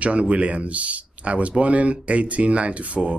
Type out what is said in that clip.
John Williams. I was born in 1894.